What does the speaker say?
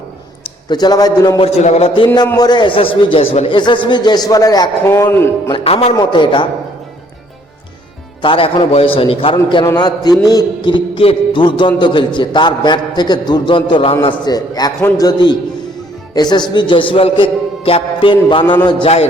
তো চলো ভাই, 2 নম্বর চলে গেল। 3 নম্বরে যশস্বী জয়সওয়াল। এসএসবি জয়সওয়ালের এখন মানে আমার মতে এটা তার এখনও বয়স হয়নি, কারণ কেননা তিনি ক্রিকেট দুর্দান্ত খেলছে, তার ব্যাট থেকে দুর্দান্ত রান আসছে। এখন যদি এসএসবি জয়সওয়ালকে ক্যাপ্টেন বানানো যায়।